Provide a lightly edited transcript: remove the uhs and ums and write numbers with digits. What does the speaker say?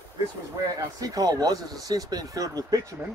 This was where our sinkhole was. It has since been filled with bitumen.